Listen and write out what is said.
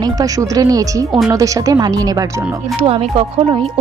অনেকবার শুধরে নিয়েছি অন্যদের সাথে মানিয়ে নেবার জন্য, কিন্তু আমি কখনোই।